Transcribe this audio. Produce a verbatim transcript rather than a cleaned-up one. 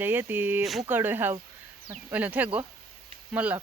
હતી ઉકળો હાવ ઓલો થઈ ગયો મલક.